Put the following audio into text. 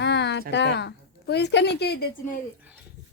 అట్టా పూసుకొని నీకే ఇది తెచ్చినది.